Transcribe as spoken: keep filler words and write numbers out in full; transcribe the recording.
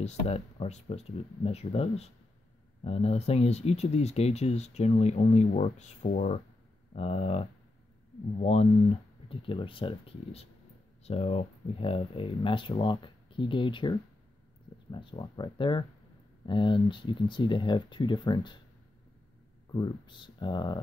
That are supposed to measure those. Uh, now the thing is, each of these gauges generally only works for uh, one particular set of keys. So we have a Masterlock key gauge here. There's Masterlock right there. And you can see they have two different groups. Uh,